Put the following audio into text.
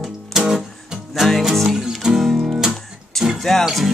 19, 2000.